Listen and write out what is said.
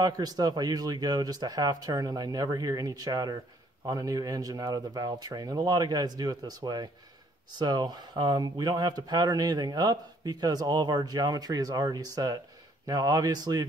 Rocker stuff, I usually go just a half turn and I never hear any chatter on a new engine out of the valve train. And a lot of guys do it this way. So we don't have to pattern anything up because all of our geometry is already set. Now, obviously, if